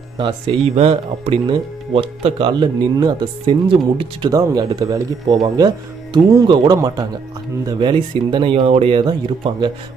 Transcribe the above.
நான் செய்வேன் அப்படின்னு ஒத்த காலில் நின்று அதை செஞ்சு முடிச்சுட்டு தான் அவங்க அடுத்த வேலைக்கு போவாங்க. தூங்க கூட மாட்டாங்க. அந்த வேலை சிந்தனையோடையே தான் இருப்பாங்க.